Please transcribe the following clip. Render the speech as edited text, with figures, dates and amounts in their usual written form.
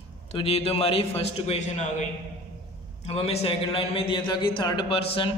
तो ये तो हमारी फर्स्ट इक्वेशन आ गई। अब हमें सेकंड लाइन में दिया था कि थर्ड पर्सन।